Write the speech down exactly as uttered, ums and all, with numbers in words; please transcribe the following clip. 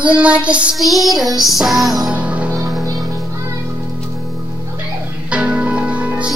Moving like the speed of sound.